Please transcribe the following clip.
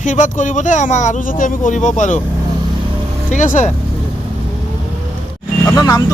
আশীৰ্বাদ কৰিব দেই আমাক, আৰু যাতে আমি কৰিব পাৰোঁ। ঠিক আছে, আপোনাৰ নামটো?